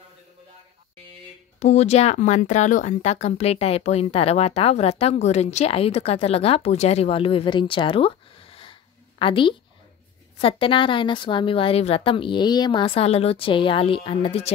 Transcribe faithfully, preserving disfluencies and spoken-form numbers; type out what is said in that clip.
పూజ మంత్రాలు అంతా కంప్లీట్ అయిపోయిన తర్వాత వ్రతం గురించి ఐదు కథలుగా పూజారి వాళ్ళు వివరించారు. అది సత్యనారాయణ స్వామి వారి వ్రతం ఏ ఏ మాసాలలో చేయాలి అన్నది.